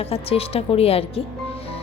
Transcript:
রাখার চেষ্টা করি আর কি।